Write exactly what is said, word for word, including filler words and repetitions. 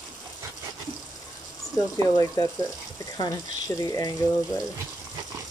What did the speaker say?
Still feel like that's a, a kind of shitty angle, but.